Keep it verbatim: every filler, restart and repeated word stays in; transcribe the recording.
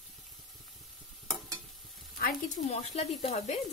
আর কিছু মশলা দিতে হবে।